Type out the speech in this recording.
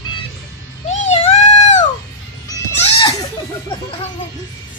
Meow!